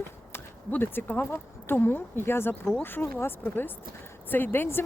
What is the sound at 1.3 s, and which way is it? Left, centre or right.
Speech, left.